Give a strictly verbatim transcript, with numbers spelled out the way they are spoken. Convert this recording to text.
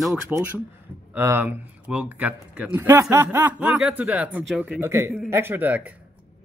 No expulsion? Um, we'll get get to that. We'll get to that. I'm joking. Okay, extra deck.